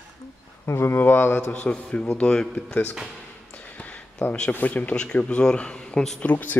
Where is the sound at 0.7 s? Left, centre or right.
Left.